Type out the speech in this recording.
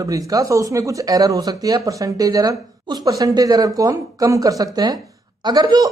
Bridge का, सो उसमें कुछ एरर हो सकती है, परसेंटेज एरर। उस परसेंटेज एरर को हम कम कर सकते हैं। अगर जो